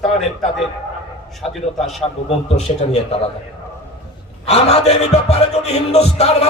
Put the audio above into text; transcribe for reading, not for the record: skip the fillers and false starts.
তাদের স্বাধীনতা সার্বভৌমত্ব সেটা নিয়ে তারা থাকে। আমাদের ব্যাপারে যদি হিন্দুস্তান।